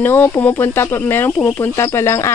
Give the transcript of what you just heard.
No, merong pumupunta pa lang.